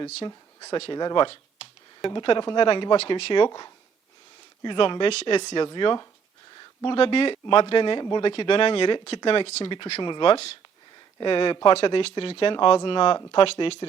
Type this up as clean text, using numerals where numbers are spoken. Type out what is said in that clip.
İçin kısa şeyler var. Bu tarafında herhangi başka bir şey yok. 115 S yazıyor. Burada bir madreni, buradaki dönen yeri kitlemek için bir tuşumuz var. Parça değiştirirken ağzına taş değiştirirken.